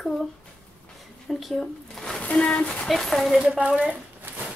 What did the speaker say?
Cool and cute, and I'm excited about it.